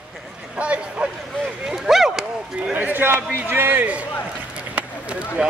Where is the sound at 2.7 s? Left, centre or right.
Right.